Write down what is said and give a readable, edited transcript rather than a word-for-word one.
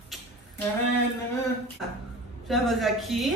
A gente vai fazer aqui.